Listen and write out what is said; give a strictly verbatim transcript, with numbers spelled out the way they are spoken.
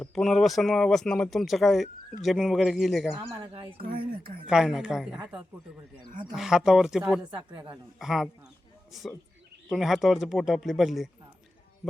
पुनर्वसन वसनामध्ये तुमचं काय जमीन वगैरे गेली का? आम्हाला काहीच नाही. काय नाही, काय नाही. हातावर पोटं भरली आम्ही. हातावरती पोट साकऱ्या घालून. हां, स- तुम्ही हातावरती पोट आपली भरली.